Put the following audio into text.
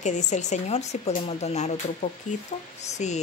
Qué dice el señor, si podemos donar otro poquito, si.